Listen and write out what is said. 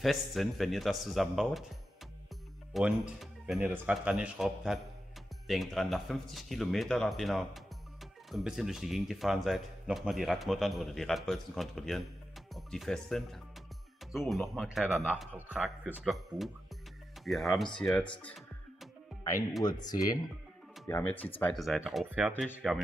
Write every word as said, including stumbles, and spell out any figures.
Fest sind, wenn ihr das zusammenbaut. Und wenn ihr das Rad dran geschraubt habt, denkt dran, nach fünfzig Kilometern, nachdem ihr so ein bisschen durch die Gegend gefahren seid, nochmal die Radmuttern oder die Radbolzen kontrollieren, ob die fest sind. So, nochmal ein kleiner Nachtrag fürs Logbuch. Wir haben es jetzt ein Uhr zehn. Wir haben jetzt die zweite Seite auch fertig. Wir haben